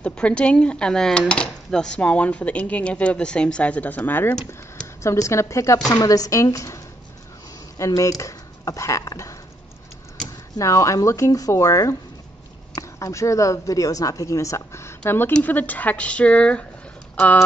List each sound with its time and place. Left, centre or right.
0.0 s speech: centre
5.0 s a woman's voice: left
10.6 s speech: left; by 16.6 s centre